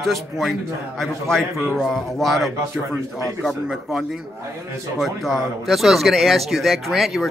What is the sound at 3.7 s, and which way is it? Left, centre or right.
Speech, centre.